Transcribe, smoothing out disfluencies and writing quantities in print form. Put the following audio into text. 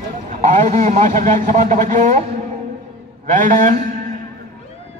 آئے جی ماشاءاللہ، سبھا توجہ، ویل ڈن۔